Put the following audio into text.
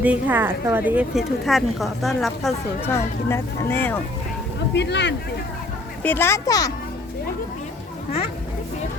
ดีค่ะ สวัสดี FC ทุกท่านขอต้อนรับเข้าสู่ช่องพินัท Channel เอาปิดร้านสิ ปิดร้านจ้ะ ฮะ